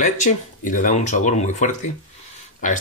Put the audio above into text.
Leche y le da un sabor muy fuerte.